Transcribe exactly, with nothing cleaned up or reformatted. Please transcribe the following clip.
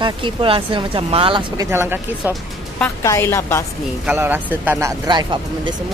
Kaki pun rasa macam malas pakai jalan kaki, so pakailah bas ni kalau rasa tak nak drive apa benda semua.